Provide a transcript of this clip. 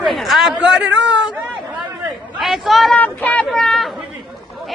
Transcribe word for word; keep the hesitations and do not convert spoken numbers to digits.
I've got it all. It's all on camera.